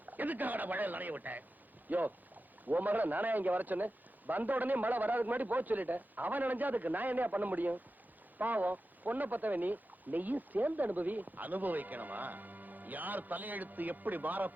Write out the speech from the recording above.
எதுக்காக மழையில் நனைய விட்டேன்? யோ, உன் மகளை நானே இங்க வர சொன்னேன். வந்த உடனே மழை வராதுக்கு முன்னாடி போக சொல்லிட்டேன். அவன் நினைஞ்சா அதுக்கு நான் என்னையா பண்ண முடியும்? பாவம் பொண்ணை பத்தவன் நீ, நெய்யும் சேர்ந்து அனுபவி. அனுபவிக்கணுமா? யார் தலையெழுத்து எப்படி மாற